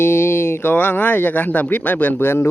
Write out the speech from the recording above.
ก็หวังให้จากการทำคลิปให้เพื่อนๆดู